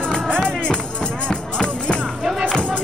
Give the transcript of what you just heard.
Yo me pongo.